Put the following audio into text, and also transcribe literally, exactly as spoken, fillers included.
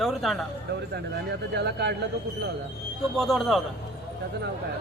डवरी तांडा. डवरी तांड्याला. आणि आता ज्याला काढला तो कुठला होता? तो बोदवडचा होता. त्याचं नाव काय?